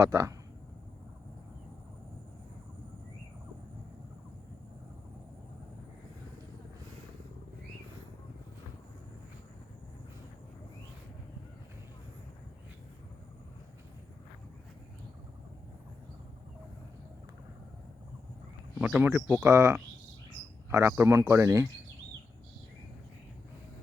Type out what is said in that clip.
পাতা। মোটামুটি পোকা আর আক্রমণ করেনি।